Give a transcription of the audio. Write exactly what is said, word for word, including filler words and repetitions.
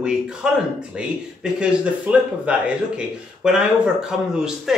Way currently, because the flip of that is, okay, when I overcome those things,